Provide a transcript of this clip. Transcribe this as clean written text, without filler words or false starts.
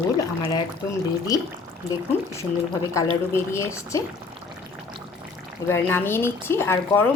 আমার একদম রেডি। দেখুন সুন্দরভাবে কালারও বেরিয়ে এসছে। এবার নামিয়ে নিচ্ছি। আর গরম।